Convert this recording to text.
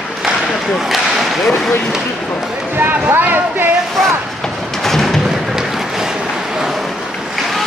There's where you shoot from. Ryan, stay in front.